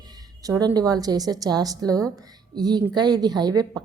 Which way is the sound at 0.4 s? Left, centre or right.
Centre.